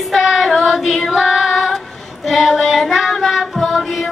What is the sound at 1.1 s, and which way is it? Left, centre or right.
Female singing, centre.